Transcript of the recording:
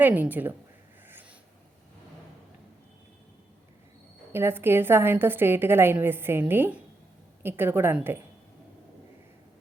2 ఇంచులు. ఇలా స్కేల్ సహాయంతో స్ట్రైట్గా లైన్ వేసేయండి. ఇక్కడ కూడా అంతే.